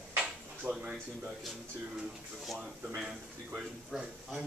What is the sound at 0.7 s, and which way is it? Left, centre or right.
Speech, right.